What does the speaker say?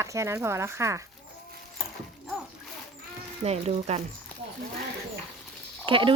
แค่นั้นพอแล้วค่ะ ไหนดูกัน แกะดู